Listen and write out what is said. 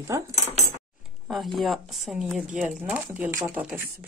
ها هي الصينية ديالنا ديال البطاطس.